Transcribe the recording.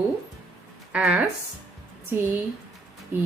S, T,